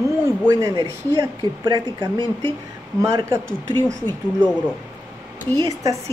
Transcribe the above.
Muy buena energía que prácticamente marca tu triunfo y tu logro. Y esta